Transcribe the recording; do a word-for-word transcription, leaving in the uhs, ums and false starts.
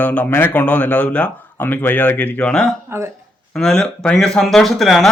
അതുകൊണ്ട് അമ്മേനെ കൊണ്ടുപോകുന്നില്ല. അതുമില്ല, അമ്മയ്ക്ക് വയ്യാതൊക്കെ ഇരിക്കുവാണ്. അതെ. എന്നാലും ഭയങ്കര സന്തോഷത്തിലാണ്.